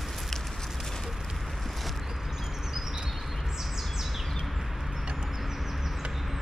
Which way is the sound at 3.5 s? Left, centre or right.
Centre.